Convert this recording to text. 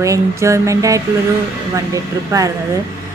Enjoyment ആയിട്ടുള്ളൊരു one day ട്രിപ്പായിരുന്നത്.